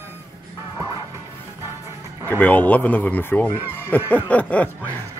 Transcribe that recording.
Give me all 11 of them if you want.